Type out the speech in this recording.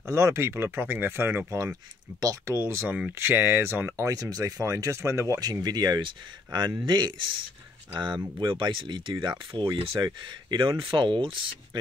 A lot of people are propping their phone up on bottles, on chairs, on items they find just when they're watching videos, and this will basically do that for you. So it unfolds.